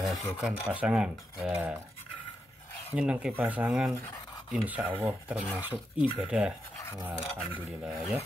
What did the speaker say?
Membahagiakan pasangan ya, nyenengke pasangan insya Allah termasuk ibadah. Alhamdulillah ya.